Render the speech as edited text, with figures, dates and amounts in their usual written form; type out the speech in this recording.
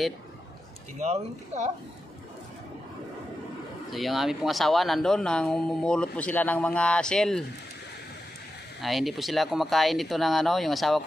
Tingawin kita. So yung aming pong asawa nandun, nangumulot po sila ng mga shell. Ay, hindi po sila kumakain dito ng ano, yung asawa ko.